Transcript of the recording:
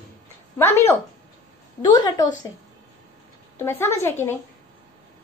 वाह मीरो, दूर हटो उससे। तुम्हें समझ है कि नहीं?